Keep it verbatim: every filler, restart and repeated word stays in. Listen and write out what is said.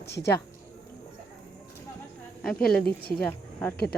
যা, আমি ফেলে দিচ্ছি, যা, আর খেতে।